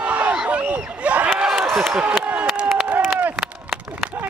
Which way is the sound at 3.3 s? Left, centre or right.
Centre.